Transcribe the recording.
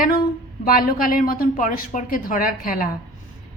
যেন বাল্যকালের মতন পরস্পরকে ধরার খেলা।